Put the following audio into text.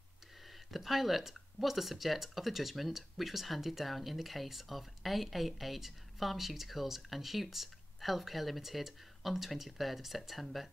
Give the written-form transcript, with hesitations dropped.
The pilot was the subject of the judgment which was handed down in the case of AAH Pharmaceuticals and Hughes Healthcare Limited on the 23rd of September.